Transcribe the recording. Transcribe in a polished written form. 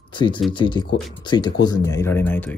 ついついついてこずにはいられないとい